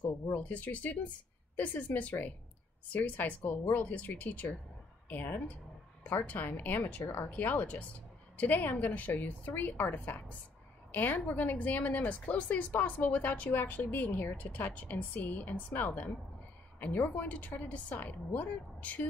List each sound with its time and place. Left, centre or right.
0.3 s a woman's voice: left